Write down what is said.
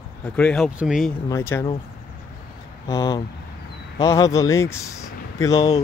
A great help to me and my channel. I'll have the links below.